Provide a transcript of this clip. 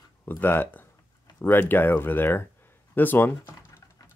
With that red guy over there. This one